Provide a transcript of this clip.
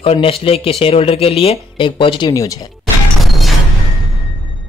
और नेस्ले के share holder के लिए एक पॉजिटिव न्यूज है।